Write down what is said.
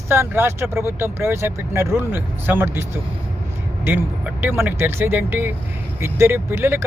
రాష్ట్ర ప్రభుత్వం ప్రవేశపెట్టిన రూల్ను సమర్థిస్తూ. దీన్ని బట్టి మనకు తెలిసేదేంటి, ఇద్దరి పిల్లలు.